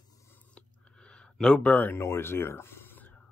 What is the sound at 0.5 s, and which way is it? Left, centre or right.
Speech, centre.